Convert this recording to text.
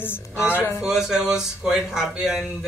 At first I was quite happy and